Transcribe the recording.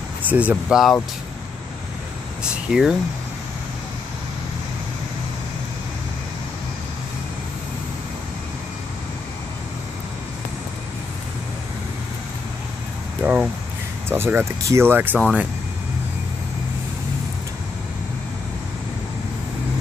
This is about this here. Go. It's also got the Kelex on it.